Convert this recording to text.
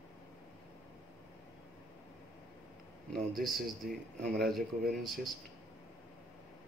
Now this is the hemorrhagic ovarian cyst.